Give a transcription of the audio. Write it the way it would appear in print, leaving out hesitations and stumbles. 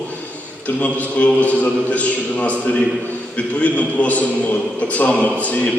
Тернопільської області за 2011 рік. Відповідно, просимо так само ці